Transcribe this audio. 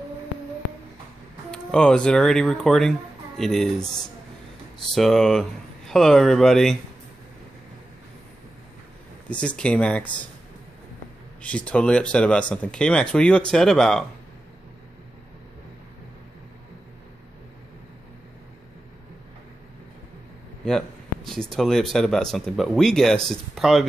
Oh, is it already recording? It is. So, hello everybody. This is Kmax. She's totally upset about something. Kmax, what are you upset about? Yep, she's totally upset about something. But we guess it's probably